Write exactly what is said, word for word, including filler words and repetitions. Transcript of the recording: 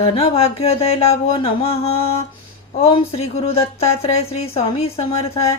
धनभाग्योदय लाभो नमः. ओम श्री गुरु दत्तात्रय श्री स्वामी समर्थाय.